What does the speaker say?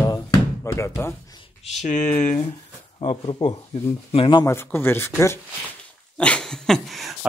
La gata. Și, apropo, noi n-am mai făcut verificări.